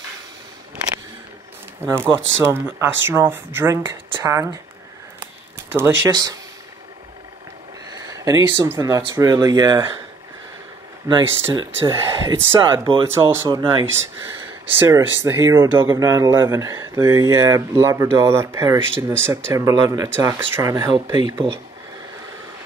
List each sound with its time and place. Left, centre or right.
1.8 s speech: centre
5.7 s speech: centre
8.1 s speech: centre
11.8 s speech: centre